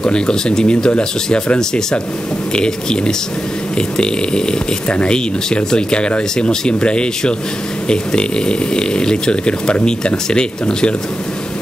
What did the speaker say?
Con el consentimiento de la sociedad francesa, que es quienes están ahí, ¿no es cierto? Y que agradecemos siempre a ellos el hecho de que nos permitan hacer esto, ¿no es cierto?